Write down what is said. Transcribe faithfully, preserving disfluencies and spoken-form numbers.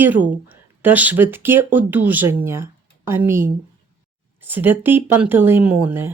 Віру та швидке одужання. Амінь. Святий Пантелеймоне.